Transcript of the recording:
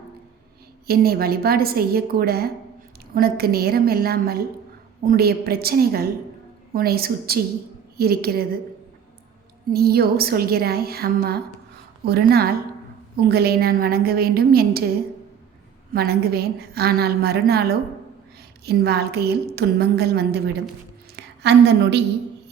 என்னை வழிபாடு செய்யக்கூட உனக்கு நேரம் இல்லாமல் உன்னுடைய பிரச்சனைகள் உன்னை சுற்றி இருக்கிறது. நீயோ சொல்கிறாய், அம்மா, ஒரு நாள் உங்களை நான் வணங்க வேண்டும் என்று வணங்குவேன், ஆனால் மறுநாளோ என் வாழ்க்கையில் துன்பங்கள் வந்துவிடும். அந்த நொடி.